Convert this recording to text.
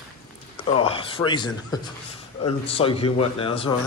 Oh, it's freezing and soaking wet now as well.